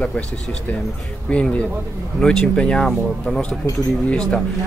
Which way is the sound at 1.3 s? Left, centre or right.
Centre.